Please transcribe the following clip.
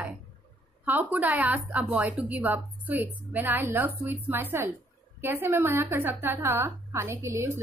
How could I ask a boy to give up sweets when I love sweets myself? कैसे मैं मना कर सकता था खाने के लिए उस